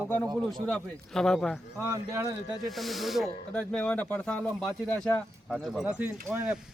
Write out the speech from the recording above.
ગોગાનું બોલું સુરાભાઈ. હા બાપા. હા, અને બેહણા લીધા છે, તમે જોજો, કદાચ મેં એના પડસા આલવામાં બાચી રાખ્યા નથી. ઓને.